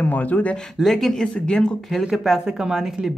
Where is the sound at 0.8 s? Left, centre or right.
Centre.